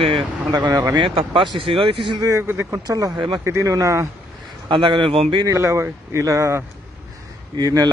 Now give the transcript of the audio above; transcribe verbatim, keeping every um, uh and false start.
Anda con herramientas, parches, y no es difícil de, de encontrarlas. Además que tiene una... Anda con el bombín y la... Y la y en el